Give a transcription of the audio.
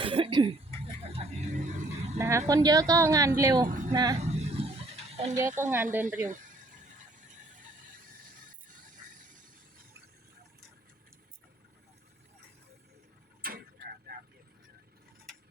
นะคะ คนเยอะก็งานเร็วนะ คนเยอะก็งานเดินเร็ว